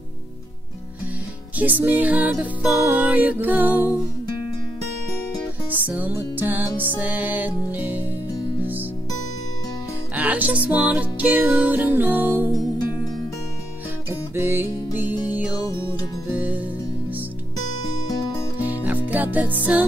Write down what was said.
Kiss me hard before you go. Summertime sadness. I just wanted you to know that baby, you're the best. I've got that summer.